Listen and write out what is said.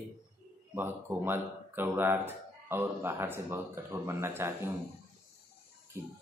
बहुत कोमल, करुणार्द्र और बाहर से बहुत कठोर बनना चाहती हूँ कि।